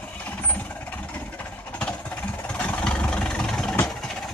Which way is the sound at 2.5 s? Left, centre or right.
Centre.